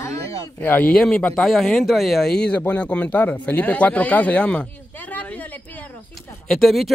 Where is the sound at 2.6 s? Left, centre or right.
Left.